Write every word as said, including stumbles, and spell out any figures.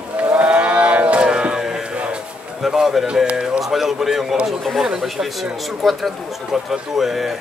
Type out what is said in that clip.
Eh, le papere, le... ho sbagliato pure io un gol sotto porta facilissimo. Sul quattro a due. Sul quattro a due.